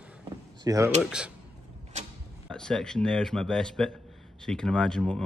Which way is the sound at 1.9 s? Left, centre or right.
Right.